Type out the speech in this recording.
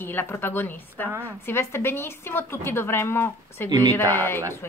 La protagonista, si veste benissimo, tutti dovremmo seguire Imitarla. I suoi.